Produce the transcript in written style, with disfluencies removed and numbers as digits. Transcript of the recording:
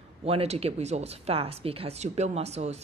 Wanted to get results fast because to build muscles,